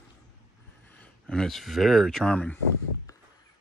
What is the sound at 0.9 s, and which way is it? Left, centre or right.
Speech, centre.